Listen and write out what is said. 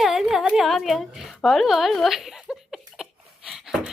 अरे अरे अरे, हळू हळू.